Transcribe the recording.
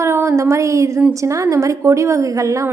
இந்த மாதிரி இருந்துச்சுன்னா இந்த மாதிரி கொடி வகைகள்லாம்.